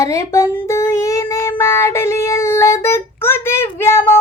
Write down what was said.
ಯಾರೇ ಬಂದು ಏನೇ ಮಾಡಲಿ ಎಲ್ಲದಕ್ಕೂ ದಿವ್ಯ.